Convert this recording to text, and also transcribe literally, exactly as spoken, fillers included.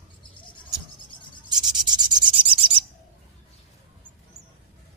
(no speech)